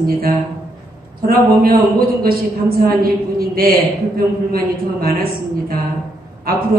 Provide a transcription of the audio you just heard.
돌아보면 모든 것이 감사한 일뿐인데 불평불만이 더 많았습니다. 앞으로.